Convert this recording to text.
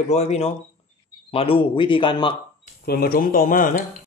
รียบร้อยพี่น้อง มาดูวิธีการหมักส่วนผสมต่อมานะ